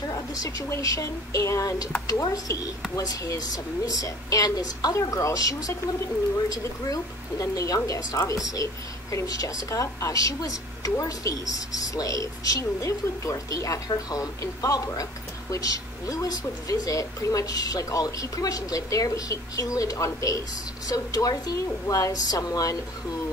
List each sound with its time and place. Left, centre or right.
0.1 s speech: left